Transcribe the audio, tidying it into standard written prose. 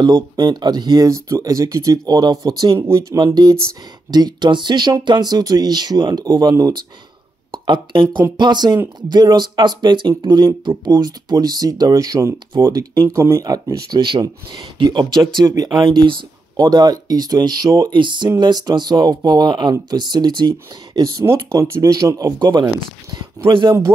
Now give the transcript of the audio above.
Development adheres to Executive Order 14, which mandates the Transition Council to issue handover note encompassing various aspects, including proposed policy direction for the incoming administration. The objective behind this order is to ensure a seamless transfer of power and facilitate a smooth continuation of governance. President.